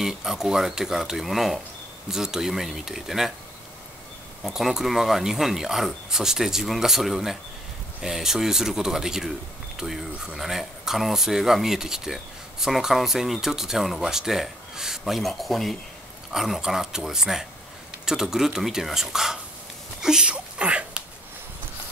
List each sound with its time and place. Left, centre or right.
0.0 s speech: centre
4.5 s speech: centre
20.0 s a sound: centre